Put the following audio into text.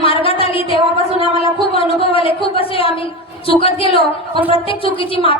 मार्गात आली तेव्हापासून आम्हाला खूप अनुभव आले, खूप असे आम्ही चुकत गेलो, पण प्रत्येक चुकीची माफी.